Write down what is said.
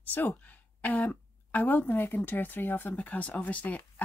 So I will be making 2 or 3 of them because obviously